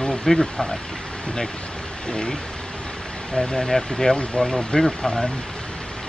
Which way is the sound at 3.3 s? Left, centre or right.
Centre.